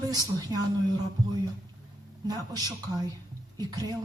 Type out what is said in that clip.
Слухняною рабою, не ошукай і крил.